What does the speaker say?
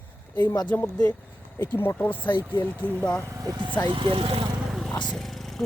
এই মাঝে মধ্যে একটি মোটর সাইকেল কিংবা একটি সাইকেল আসে।